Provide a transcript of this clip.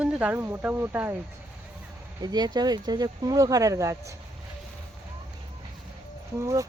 কিন্তু দারুণ মোটা মোটা হয়েছে। এই যে এটা হচ্ছে কুমড়ো খাড়ার গাছ, কুমড়ো।